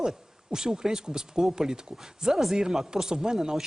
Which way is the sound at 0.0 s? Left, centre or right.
Centre.